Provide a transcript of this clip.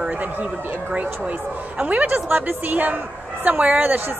Then he would be a great choice. And we would just love to see him somewhere that's just